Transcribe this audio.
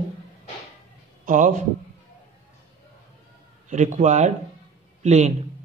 Of required plane.